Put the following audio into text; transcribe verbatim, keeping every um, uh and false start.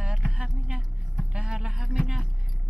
Täällähän minä, täällähän minä.